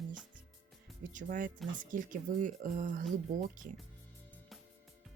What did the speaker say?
Відчуваєте, наскільки ви глибокі.